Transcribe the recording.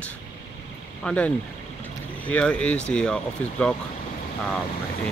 And then here is the office block.